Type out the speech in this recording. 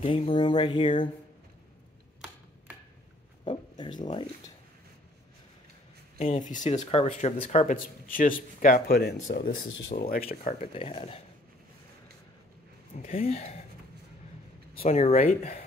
Game room right here. Oh, there's the light. And if you see this carpet strip, this carpet's just got put in, so this is just a little extra carpet they had. Okay. So on your right,